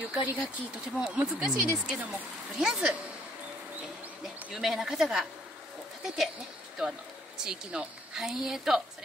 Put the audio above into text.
ゆかり垣、とても難しいですけども、とりあえず、有名な方がこう建ててね、きっと地域の繁栄とそれ。